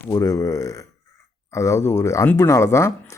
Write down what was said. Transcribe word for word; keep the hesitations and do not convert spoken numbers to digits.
ஒரு அதாவது ஒரு அன்புனால தான்.